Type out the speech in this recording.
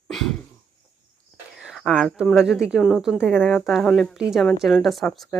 আর তোমরা যদি কেউ নতুন থেকে থাকো তাহলে প্লিজ আমার চ্যানেলটা সাবস্ক্রাইব।